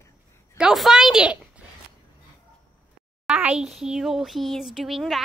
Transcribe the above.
Go find it! I heal, he is doing that.